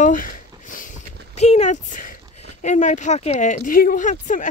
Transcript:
Peanuts in my pocket. Do you want some